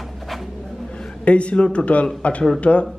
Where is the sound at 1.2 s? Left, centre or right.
Left.